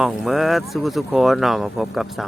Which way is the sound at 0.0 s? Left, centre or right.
Centre.